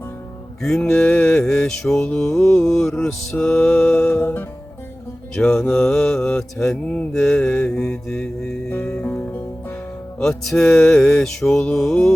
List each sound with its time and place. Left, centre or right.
0.8 s mantra: centre
3.9 s music: left
5.4 s mantra: centre
8.7 s music: left
10.2 s mantra: centre